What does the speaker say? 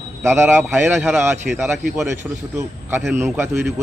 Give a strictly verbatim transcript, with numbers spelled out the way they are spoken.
দাদারা ভাইয়েরা যারা আছে তারা কী করে, ছোটো ছোটো কাঠের নৌকা তৈরি করে।